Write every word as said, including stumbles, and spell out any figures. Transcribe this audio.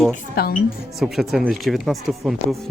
Six pounds. Są przeceny z dziewiętnastu funtów.